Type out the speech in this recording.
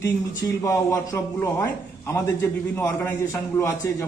Meeting মিছিল বা ওয়ার্কশপগুলো হয়, আমাদের যে বিভিন্ন অর্গানাইজেশনগুলো আছে, যেমন।